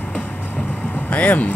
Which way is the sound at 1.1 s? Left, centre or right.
Left.